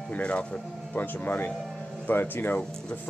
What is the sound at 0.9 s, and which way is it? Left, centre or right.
Speech, left.